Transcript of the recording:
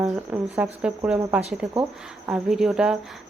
Subscribe করে আমার পাশে থেকো। আর ভিডিওটা।